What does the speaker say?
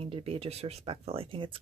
To be disrespectful. I think it's